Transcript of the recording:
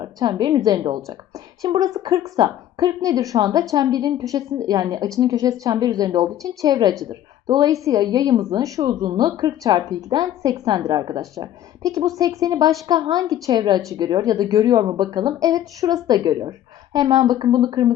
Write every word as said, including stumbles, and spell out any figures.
Çemberin üzerinde olacak. Şimdi burası kırk sa kırk nedir şu anda? Çemberin köşesi, yani açının köşesi çember üzerinde olduğu için çevre açıdır. Dolayısıyla yayımızın şu uzunluğu kırk çarpı ikiden seksendir arkadaşlar. Peki bu sekseni başka hangi çevre açı görüyor ya da görüyor mu bakalım. Evet, şurası da görüyor. Hemen bakın bunu kırmızı